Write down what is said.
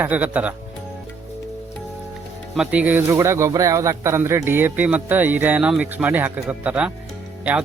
ಹಾಕಕತ್ತಾರ. ಮತ್ತು ಈಗ ಇದ್ರ ಕೂಡ ಗೊಬ್ಬರ ಯಾವ್ದು ಹಾಕ್ತಾರಂದ್ರೆ DAP ಮತ್ತು ಯೂರಿಯಾನ ಮಿಕ್ಸ್ ಮಾಡಿ ಹಾಕಕತ್ತಾರ. ಯಾವ.